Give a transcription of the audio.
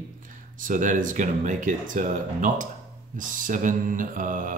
So that is going to make it not 7.